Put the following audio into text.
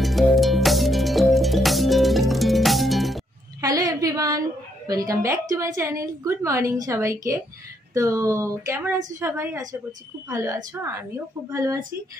Hello everyone, welcome back to my channel. Good morning সবাইকে। তো কেমন আছো সবাই? আশা করছি খুব ভালো আছো। আমিও খুব ভালো আছি।